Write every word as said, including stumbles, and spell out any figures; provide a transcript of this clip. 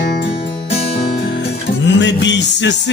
Не бійся.